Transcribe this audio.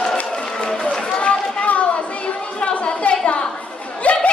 Hello，大家好，我是 Uni Girls 的队长。